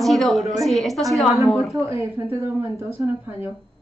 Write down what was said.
Sido, sí, esto ha sido Además, lo han amor. puesto Frente Tormentoso en español.